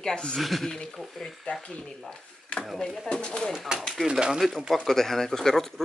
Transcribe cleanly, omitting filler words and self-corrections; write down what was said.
Käsi kiinni, kun yrittää kiinni laittaa. Joten jätämme oven auki. Kyllä, nyt on pakko tehdä näin, koska.